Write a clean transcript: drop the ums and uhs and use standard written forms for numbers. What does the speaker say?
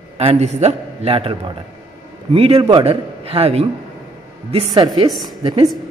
And this is the lateral border. Medial border having this surface, that means